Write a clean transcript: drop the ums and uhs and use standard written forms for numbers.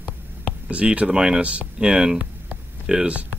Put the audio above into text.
Z to the minus n is